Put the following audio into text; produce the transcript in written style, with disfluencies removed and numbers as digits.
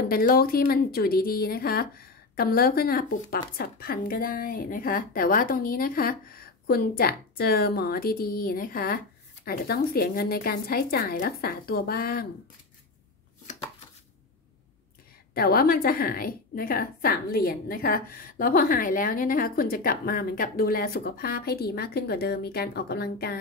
เป็นโรคที่มันอยู่ดีๆนะคะกำเริบขึ้นมาปุบปับฉับพลันก็ได้นะคะแต่ว่าตรงนี้นะคะคุณจะเจอหมอดีๆนะคะอาจจะต้องเสียเงินในการใช้จ่ายรักษาตัวบ้าง แต่ว่ามันจะหายนะคะ3เหรียญนะคะแล้วพอหายแล้วเนี่ยนะคะคุณจะกลับมาเหมือนกับดูแลสุขภาพให้ดีมากขึ้นกว่าเดิมมีการออกกำลังกาย